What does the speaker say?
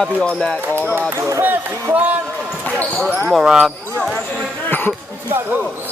Robbie on that. All Robbie on that. Come on, Rob.